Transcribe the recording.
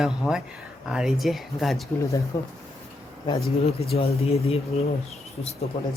হয়। আর এই যে গাছগুলো দেখো, গাছগুলোকে জল দিয়ে দিয়ে পুরো সুস্থ করে।